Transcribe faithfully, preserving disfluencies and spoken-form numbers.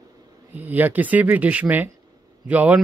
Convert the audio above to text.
या किसी भी डिश में जो ओवन।